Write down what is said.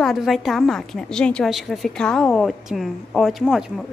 Lado vai estar a máquina. Gente, eu acho que vai ficar ótimo, ótimo, ótimo.